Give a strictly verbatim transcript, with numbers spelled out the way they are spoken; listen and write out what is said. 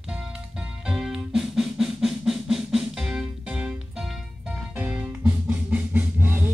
(no speech)